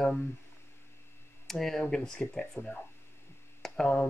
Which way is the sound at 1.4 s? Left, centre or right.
Centre.